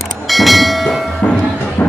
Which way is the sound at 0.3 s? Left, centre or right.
Centre.